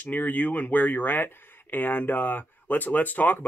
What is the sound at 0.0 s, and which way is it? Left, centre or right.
Speech, left.